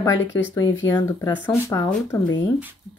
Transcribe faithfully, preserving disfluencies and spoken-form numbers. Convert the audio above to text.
Trabalho que eu estou enviando para São Paulo também.